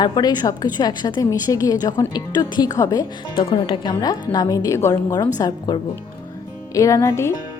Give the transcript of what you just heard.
তারপরে এই সব কিছু একসাথে মিশে গিয়ে যখন একটু ঠিক হবে তখন ওটাকে আমরা নামিয়ে দিয়ে গরম গরম সার্ভ করব। এই রান্নাটি।